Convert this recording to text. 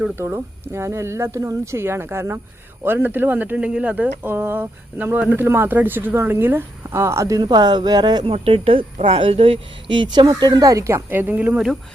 കൊടുത്തോളൂ. ഞാൻ എല്ലാത്തിനും ഒന്നും ചെയ്യാണ്. കാരണം ഒരെണ്ണത്തിൽ വന്നിട്ടുണ്ടെങ്കിൽ അത് നമ്മൾ ഒരെണ്ണത്തിൽ മാത്രം അടിച്ചിട്ടുണ്ടെങ്കിൽ അതിൽ നിന്ന് വേറെ മുട്ടയിട്ട് ഇത് ഈച്ച മുട്ടയിടുന്നതായിരിക്കാം. ഏതെങ്കിലും ഒരു